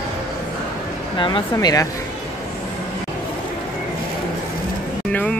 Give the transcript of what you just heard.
Nada más a mirar. No.